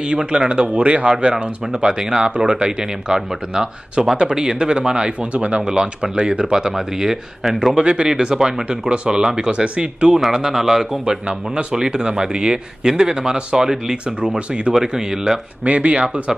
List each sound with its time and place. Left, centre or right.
0.0 s speech: right
1.1 s a man's voice: centre
7.7 s a man's voice: right
11.2 s a man's voice: centre
14.7 s a man's voice: centre
15.6 s speech: right